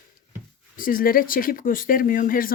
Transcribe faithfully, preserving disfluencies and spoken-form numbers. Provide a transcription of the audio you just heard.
Sizlere çekip göstermiyorum her zaman.